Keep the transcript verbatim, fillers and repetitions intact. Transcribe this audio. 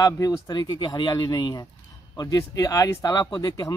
भी उस तरीके की हरियाली नहीं है। और जिस आज इस तालाब को देख के हम।